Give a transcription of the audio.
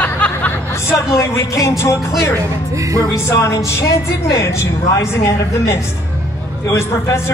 Suddenly we came to a clearing where we saw an enchanted mansion rising out of the mist. It was Professor